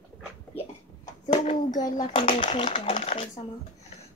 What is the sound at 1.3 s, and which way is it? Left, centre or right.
Child singing, left.